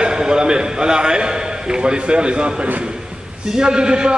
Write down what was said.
On va la mettre à l'arrêt et on va les faire les uns après les autres. Signal de départ.